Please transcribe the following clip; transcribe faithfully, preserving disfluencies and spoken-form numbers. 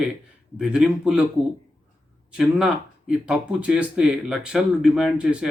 బెదిరింపులకు, చిన్న ఈ తప్పు చేస్తే లక్షలు డిమాండ్ చేసే.